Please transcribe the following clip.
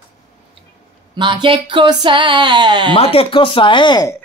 Ma che cos'è? Ma che cosa è?